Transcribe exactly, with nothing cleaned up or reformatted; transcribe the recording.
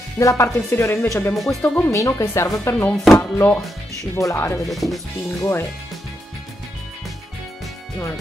Nella parte inferiore invece abbiamo questo gommino che serve per non farlo scivolare, vedete, io spingo e non è.